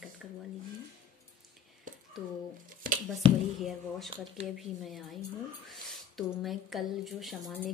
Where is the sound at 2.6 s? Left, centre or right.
Right.